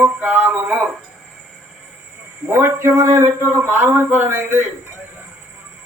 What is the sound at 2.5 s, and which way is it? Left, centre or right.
Speech, right.